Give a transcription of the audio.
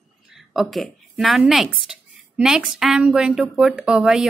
Okay, now next I am going to put over here.